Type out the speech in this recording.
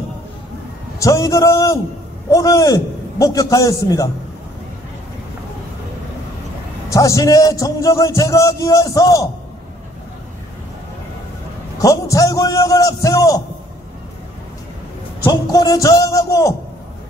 저희들은 오늘 목격하였습니다. 자신의 정적을 제거하기 위해서 검찰 권력을 앞세워 정권에 저항하고.